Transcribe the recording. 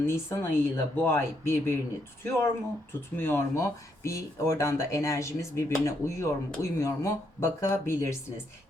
Nisan ayıyla bu ay birbirini tutuyor mu, tutmuyor mu? Bir oradan da enerjimiz birbirine uyuyor mu, uymuyor mu bakabilirsiniz.